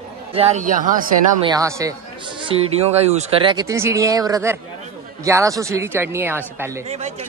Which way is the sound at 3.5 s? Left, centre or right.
Centre.